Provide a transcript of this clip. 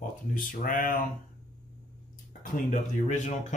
Bought the new surround. I cleaned up the original.